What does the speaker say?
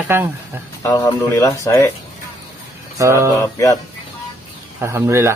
Kang? Alhamdulillah saya sehat walafiat. Alhamdulillah.